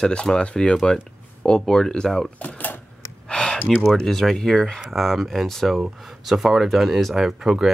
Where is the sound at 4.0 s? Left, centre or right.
Centre.